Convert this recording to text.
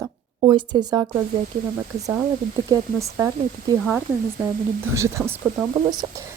Ось цей заклад, за який я вам казала, він такий атмосферний, такий гарний, не знаю, мені дуже там сподобалося.